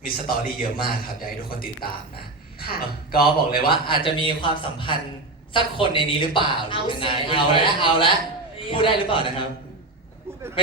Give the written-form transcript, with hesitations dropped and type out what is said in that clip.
มี story เยอะมากครับอยากให้ทุกคนติดตามนะ ค่ะ ก็บอกเลยว่าอาจจะมีความสัมพันธ์สักคนในนี้หรือเปล่าหรือยังไง เอาสิ เอาละเอาละพูดได้หรือเปล่านะครับ